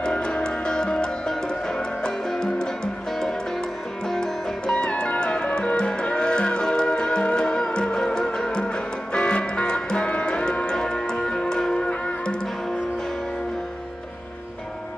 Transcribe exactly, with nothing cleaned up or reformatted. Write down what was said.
(no speech)